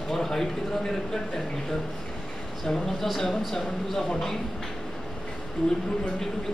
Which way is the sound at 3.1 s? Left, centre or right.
Centre.